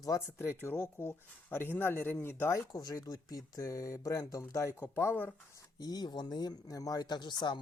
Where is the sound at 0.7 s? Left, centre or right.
Centre.